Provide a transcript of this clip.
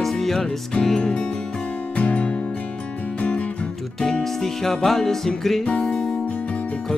Wie alles geht. Du denkst, ich hab alles im Griff.